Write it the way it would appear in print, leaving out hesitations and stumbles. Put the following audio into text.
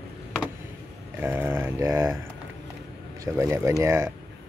Ada. Usah banyak-banyak.